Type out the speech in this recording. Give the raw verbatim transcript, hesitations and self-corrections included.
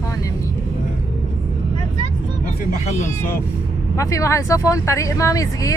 هون منيح. ما في محل نصف. ما في محل نصف هون، طريق مامي صغير.